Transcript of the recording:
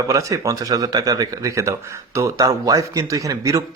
ব্যাপার আছে, 50,000 টাকা রেখে দাও। তো তার ওয়াইফ কিন্তু এখানে বিরক্ত।